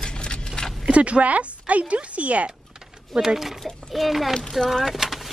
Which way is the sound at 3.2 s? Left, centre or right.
Centre.